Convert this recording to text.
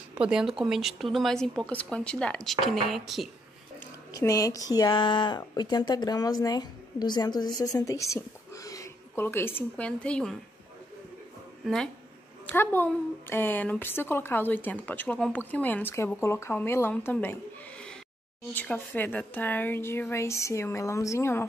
Podendo comer de tudo, mas em poucas quantidades, que nem aqui. Que nem aqui a 80 gramas, né? 265. Eu coloquei 51, né? Tá bom, não precisa colocar os 80, pode colocar um pouquinho menos, que aí eu vou colocar o melão também. Gente, café da tarde vai ser o melãozinho, uma